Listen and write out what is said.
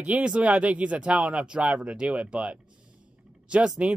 Easily, I think he's a talented enough driver to do it, but just needs